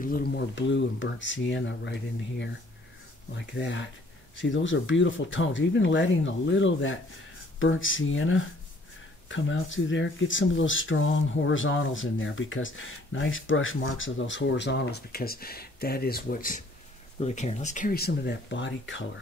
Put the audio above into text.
A little more blue and burnt sienna right in here, like that. See, those are beautiful tones. Even letting a little of that burnt sienna come out through there. Get some of those strong horizontals in there, because nice brush marks of those horizontals, because that is what's really carrying. Let's carry some of that body color.